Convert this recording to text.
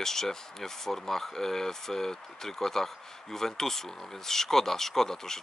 Jeszcze w formach, w trykotach Juventusu. No więc szkoda, szkoda troszeczkę.